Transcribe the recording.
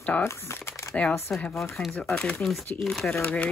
Dogs. They also have all kinds of other things to eat that are very